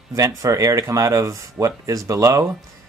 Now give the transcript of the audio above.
Vent for air to come out of what is below.